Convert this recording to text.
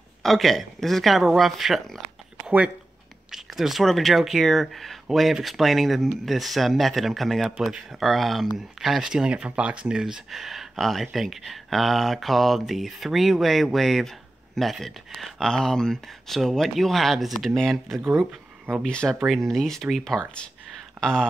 Okay, this is kind of a rough, quick, there's sort of a joke here, way of explaining this method I'm coming up with, or kind of stealing it from Fox News, I think, called the three-way wave method. So what you'll have is a demand, the group will be separated into these three parts.